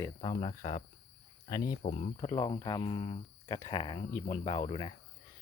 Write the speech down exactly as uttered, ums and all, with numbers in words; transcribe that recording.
ษตรต้อมนะครับ อันนี้ผมทดลองทำกระถางอิฐมวลเบาดูนะ